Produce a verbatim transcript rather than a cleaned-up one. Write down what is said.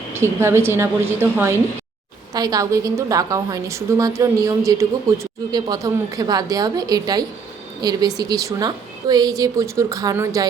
ঠিকভাবে চেনা পরিচিত হয়নি, তাই কাউকে কিন্তু ডাকাও হয়নি। শুধুমাত্র নিয়ম যেটুকু, পুচকুকে প্রথম মুখে ভাত দেওয়া হবে এটাই, এর বেশি কিছু না। তো এই যে পুচকুর খাওয়ানোর জায়গা।